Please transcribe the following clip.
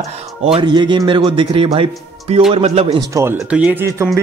और ये गेम मेरे को दिख रही है भाई प्योर मतलब इंस्टॉल। तो ये चीज़ तुम भी।